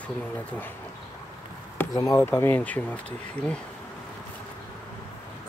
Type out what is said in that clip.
Ale to za małe pamięci ma w tej chwili.